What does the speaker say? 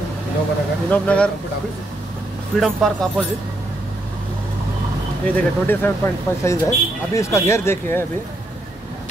Vinoba Nagar freedom park opposite. ये देखिए 27.5 size है। अभी इसका गियर देखिए अभी।